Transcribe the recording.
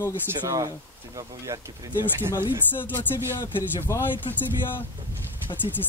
Много сообщений. Вчера у тебя был яркий пример. Девушки молятся для тебя, переживают про тебя. Хотите.